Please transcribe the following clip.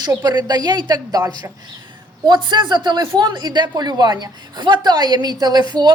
Що передає і так далі. Оце за телефон іде полювання. Хватає мій телефон.